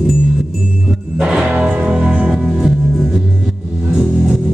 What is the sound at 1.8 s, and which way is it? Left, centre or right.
Music, centre.